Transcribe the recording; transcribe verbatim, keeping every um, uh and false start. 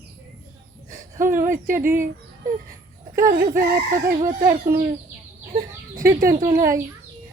আমার বাচ্চাটি কার কাছে হাত পাতাইব তার কোনো সিদ্ধান্ত নাই।